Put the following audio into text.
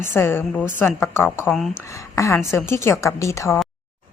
เสริมหรือส่วนประกอบของอาหารเสริมที่เกี่ยวกับดีท็อกซ์